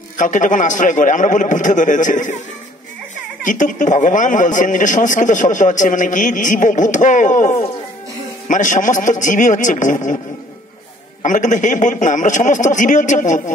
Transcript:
কাউকে যখন আশ্রয় করে আমরা বলি ভূতে ধরেছে, কিন্তু ভগবান বলছেন এটা সংস্কৃত শব্দ হচ্ছে মানে কি জীবভূত, মানে সমস্ত জীবই হচ্ছে ভূত। আমরা কিন্তু এই ভূত না, আমরা সমস্ত জীবই হচ্ছে ভূত।